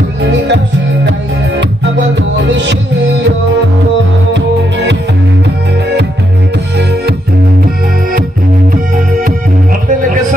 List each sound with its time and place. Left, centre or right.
0.2 s music: right
2.3 s music: right